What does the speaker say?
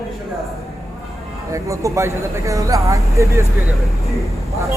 কন্ডিশনে আছে। 1,22,000 টাকা হলে হাঙ্ক এবিএস পেয়ে যাবে। জি।